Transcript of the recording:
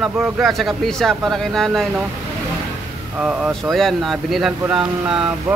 Na burger at saka pizza para kay nanay, no. Oo, so ayan, binilhan po ng burger.